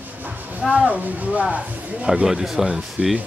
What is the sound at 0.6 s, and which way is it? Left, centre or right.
Speech, right.